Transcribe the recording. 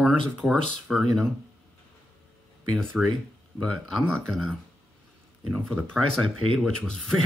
Corners, of course, for, you know, being a 3, but I'm not gonna, you know, for the price I paid, which was